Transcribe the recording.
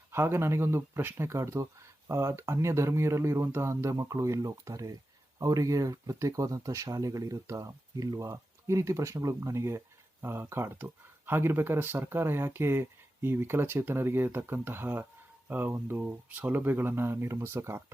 ಆಗ ನನಗೊಂದು ಪ್ರಶ್ನೆ ಕಾಡ್ತು, ಅನ್ಯ ಧರ್ಮೀಯರಲ್ಲೂ ಇರುವಂತಹ ಅಂಧ ಮಕ್ಕಳು ಎಲ್ಲಿ ಹೋಗ್ತಾರೆ, ಅವರಿಗೆ ಪ್ರತ್ಯೇಕವಾದಂಥ ಶಾಲೆಗಳಿರುತ್ತಾ ಇಲ್ವಾ, ಈ ರೀತಿ ಪ್ರಶ್ನೆಗಳು ನನಗೆ ಕಾಡ್ತು. ಹಾಗಿರ್ಬೇಕಾದ್ರೆ ಸರ್ಕಾರ ಯಾಕೆ ಈ ವಿಕಲಚೇತನರಿಗೆ ತಕ್ಕಂತಹ ಒಂದು ಸೌಲಭ್ಯಗಳನ್ನು ನಿರ್ಮಿಸೋಕ್ಕಾಗ್ತಾ.